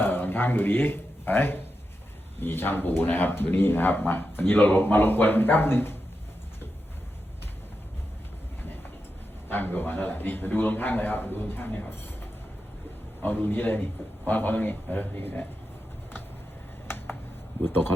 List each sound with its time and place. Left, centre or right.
0.0 s speech: left
9.5 s speech: left
13.2 s speech: left
17.7 s speech: left